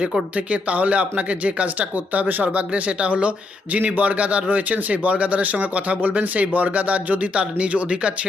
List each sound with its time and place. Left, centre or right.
0.3 s speech: right